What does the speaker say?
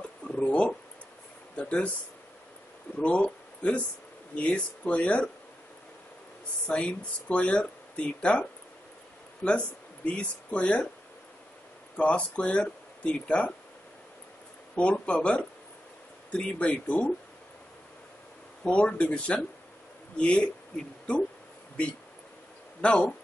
Rho, that is rho is a square sin square theta plus b square cos square theta whole power 3 by 2 whole division a into b. Now